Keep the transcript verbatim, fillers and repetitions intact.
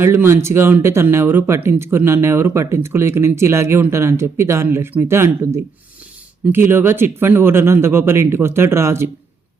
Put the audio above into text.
వాళ్ళు మంచిగా ఉంటే తనను ఎవరు పట్టించుకుని నన్ను ఎవరు పట్టించుకోలేదు, ఇక నుంచి ఇలాగే ఉంటానని చెప్పి దాని లక్ష్మి అయితే అంటుంది. ఇంక ఈలోగా chit fund owner Nandagopal ఇంటికి వస్తాడు రాజు.